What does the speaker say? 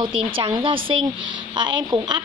Màu tím trắng ra xinh. Em cũng áp.